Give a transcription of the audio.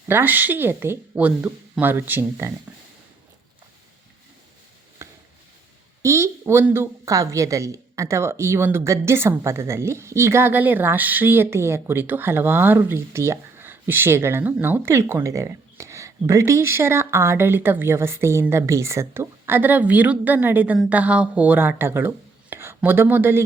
ರಾಷ್ಟ್ರೀಯತೆ ಒಂದು ಮರುಚಿಂತನೆ. ಈ ಒಂದು ಕಾವ್ಯದಲ್ಲಿ ಅಥವಾ ಈ ಒಂದು ಗದ್ಯ ಸಂಪದದಲ್ಲಿ ಈಗಾಗಲೇ ರಾಷ್ಟ್ರೀಯತೆಯ ಕುರಿತು ಹಲವಾರು ರೀತಿಯ ವಿಷಯಗಳನ್ನು ನಾವು ತಿಳ್ಕೊಂಡಿದ್ದೇವೆ. ಬ್ರಿಟಿಷರ ಆಡಳಿತ ವ್ಯವಸ್ಥೆಯಿಂದ ಬೇಸತ್ತು ಅದರ ವಿರುದ್ಧ ನಡೆದಂತಹ ಹೋರಾಟಗಳು ಮೊದಮೊದಲಿಗೆ.